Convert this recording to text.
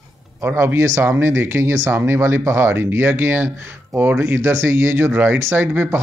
और अब ये सामने देखें, ये सामने वाले पहाड़ इंडिया के हैं और इधर से ये जो राइट साइड पे।